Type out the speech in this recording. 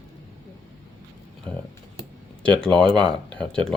700 บาทครับ